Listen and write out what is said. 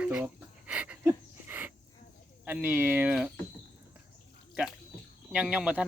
ตก อันนี้ กะ ยังบ่ทัน